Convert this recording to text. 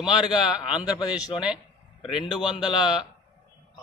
సుమారుగా ఆంధ్రప్రదేశ్లోనే 200.